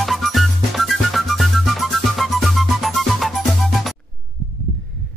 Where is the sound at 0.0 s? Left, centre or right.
Centre.